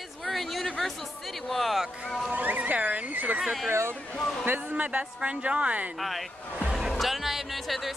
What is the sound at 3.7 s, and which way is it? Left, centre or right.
Speech, right.